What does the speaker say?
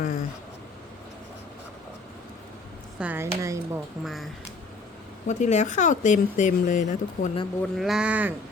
สายในบอกมา งวดที่แล้วเข้าเต็มเต็มเลยนะทุกคนนะบนล่าง